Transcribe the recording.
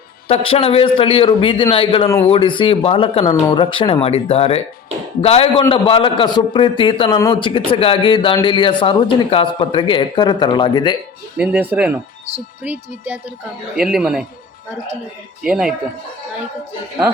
ತಕ್ಷಣವೇ ಸ್ಥಳೀಯರು ಬೀದಿ ನಾಯಿಗಳನ್ನು ಓಡಿಸಿ ಬಾಲಕನನ್ನು ರಕ್ಷಣೆ ಮಾಡಿದ್ದಾರೆ. ಗಾಯಗೊಂಡ ಬಾಲಕ ಸುಪ್ರೀತ್ ಈತನನ್ನು ಚಿಕಿತ್ಸೆಗಾಗಿ ದಾಂಡೇಲಿಯ ಸಾರ್ವಜನಿಕ ಆಸ್ಪತ್ರೆಗೆ ಕರೆತರಲಾಗಿದೆ. ನಿಂದ ಹೆಸರೇನು? ಸುಪ್ರೀತ್ ವಿದ್ಯಾಧರ್ ಕಾಂಬ್ಳೆ. ಎಲ್ಲಿ ಮನೆ? ಮಾರುತಿ ನಗರ. ಏನಾಯಿತು? ನಾಯಿ ಕಚ್ಚಿದೆ. ಹಾಂ.